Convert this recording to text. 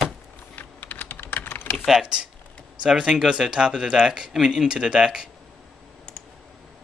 Effect. So everything goes to the top of the deck. I mean, into the deck.